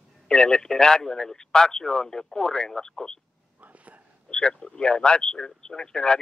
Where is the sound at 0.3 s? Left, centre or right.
Centre.